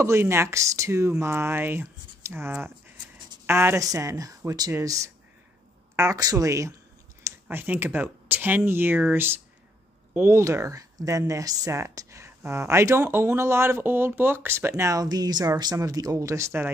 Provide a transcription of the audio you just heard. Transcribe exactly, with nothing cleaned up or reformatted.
Probably next to my uh, Addison, which is actually, I think, about ten years older than this set. Uh, I don't own a lot of old books, but now these are some of the oldest that I